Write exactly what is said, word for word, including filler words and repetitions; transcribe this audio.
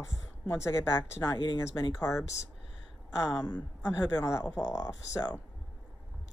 Once I get back to not eating as many carbs. Um, I'm hoping all that will fall off. So.